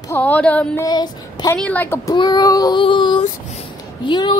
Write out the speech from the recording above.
Hippopotamus, Penny like a bruise. You know.